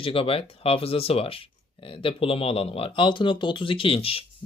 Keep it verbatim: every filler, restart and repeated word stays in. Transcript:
gigabayt hafızası var. E, depolama alanı var. altı nokta otuz iki inç.